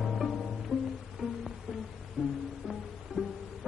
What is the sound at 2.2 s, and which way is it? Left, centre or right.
Music, right.